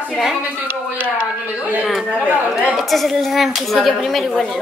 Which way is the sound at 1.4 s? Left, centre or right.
Right.